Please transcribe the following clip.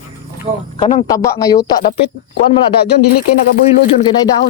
Kanang taba nga yuta dapit kuan man na da John, dili kay nagabuylo John kay nay dahon.